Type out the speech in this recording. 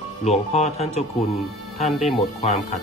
หลวงพ่อท่านเจ้าคุณท่านได้หมดความขัด